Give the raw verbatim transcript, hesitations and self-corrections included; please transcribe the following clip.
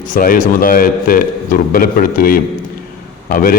Israel സമുദായത്തെ ദുർബലപ്പെടുത്തുകയും അവരെ.